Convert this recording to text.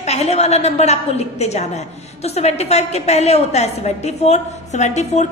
पहले वाला नंबर आपको लिखते जाना है। तो 75 के पहले होता है 74, 74।